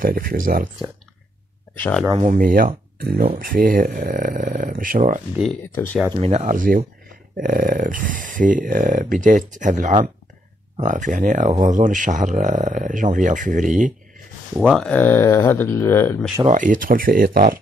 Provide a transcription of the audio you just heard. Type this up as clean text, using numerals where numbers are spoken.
في وزارة الأشغال العمومية أنه فيه مشروع لتوسعة ميناء أرزيو في بداية هذا العام، يعني غضون الشهر جانفي أو فيفري. وهذا المشروع يدخل في إطار.